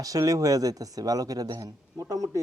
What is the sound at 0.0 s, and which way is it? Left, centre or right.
Speech, right.